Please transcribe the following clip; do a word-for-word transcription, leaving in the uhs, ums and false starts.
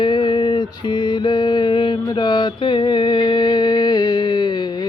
ছিলেম রাতে।